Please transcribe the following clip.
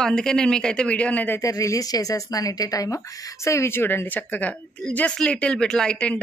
అందుకే నేను మీకైతే వీడియో అనేది అయితే రిలీజ్ చేసేస్తున్నాను at a time. So ఇవి చూడండి చక్కగా, just little bit light and.